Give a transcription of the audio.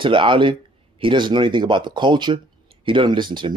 To the island. He doesn't know anything about the culture. He doesn't listen to the